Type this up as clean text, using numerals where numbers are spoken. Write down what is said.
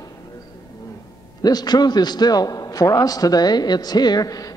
This truth is still for us today. It's here.